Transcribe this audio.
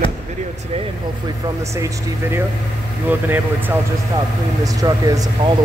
The video today, and hopefully from this HD video, you will have been able to tell just how clean this truck is all the